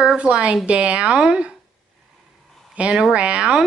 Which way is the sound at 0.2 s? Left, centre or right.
Right.